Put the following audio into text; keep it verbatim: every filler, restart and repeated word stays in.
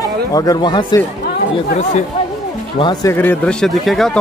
अगर वहाँ से ये दृश्य वहाँ से अगर ये दृश्य दिखेगा तो।